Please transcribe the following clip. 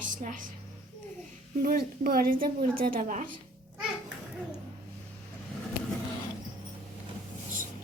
Arkadaşlar. Bu arada burada da var.